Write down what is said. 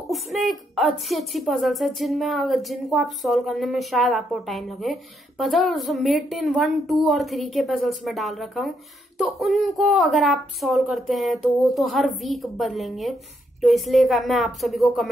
उसमें एक अच्छी अच्छी पजल्स है जिनको आप सॉल्व करने में शायद आपको टाइम लगे। पजल्स मेड इन 1, 2 और 3 के पजल्स में डाल रखा हूँ, तो उनको अगर आप सॉल्व करते हैं तो वो तो हर वीक बदलेंगे। तो इसलिए मैं आप सभी को।